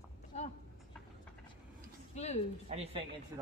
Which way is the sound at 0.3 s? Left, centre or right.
Left.